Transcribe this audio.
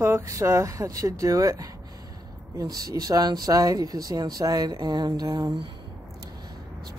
Folks, that should do it. You saw inside, you can see inside, and it's